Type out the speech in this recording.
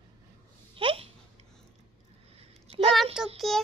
Hey? Not to.